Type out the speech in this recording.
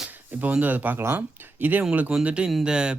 இப்போ வந்து அதை பார்க்கலாம். இதே உங்களுக்கு வந்துட்டு இந்த